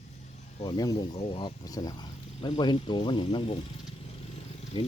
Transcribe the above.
พอแมงบงเขาออกลักษณะมันบ่เห็นตัวมันนี่แมงบง เห็น